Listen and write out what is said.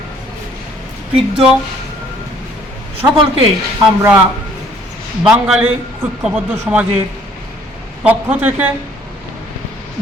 বৃদ্ধ সকলকে আমরা বাঙালি ঐক্যবদ্ধ সমাজের পক্ষ থেকে।